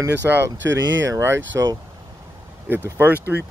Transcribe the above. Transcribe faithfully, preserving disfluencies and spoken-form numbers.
This out until the end, right? So if the first three